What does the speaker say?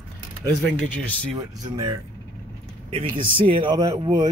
Let's see if I can get you to see what's in there. If you can see it, all that wood.